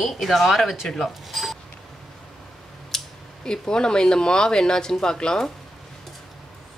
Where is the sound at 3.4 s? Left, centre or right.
Centre.